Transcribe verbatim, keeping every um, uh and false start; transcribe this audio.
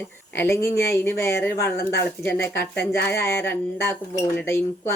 അല്ലെങ്കിൽ ഞാൻ ഇതിന് വേറെ വെള്ളം തിളപ്പിച്ചിട്ടുണ്ടെ കട്ടൻ ചായ ആയാൽ രണ്ടാക്കും പോകില്ല. എനിക്കും.